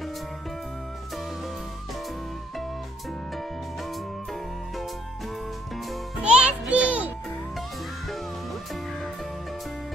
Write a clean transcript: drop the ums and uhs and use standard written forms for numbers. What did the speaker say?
Tasty.